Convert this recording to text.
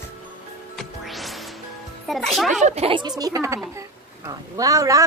Subscribe. Excuse me. Wow,